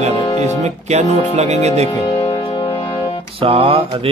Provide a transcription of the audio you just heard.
इसमें क्या नोट्स लगेंगे देखें, सा रे।